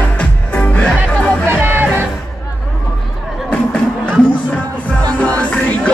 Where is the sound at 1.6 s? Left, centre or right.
Right.